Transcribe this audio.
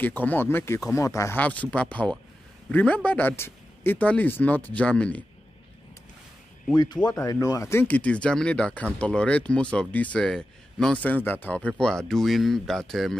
It come out, make it come out, I have superpower. Remember that Italy is not Germany. With what I know, I think it is Germany that can tolerate most of this nonsense that our people are doing, that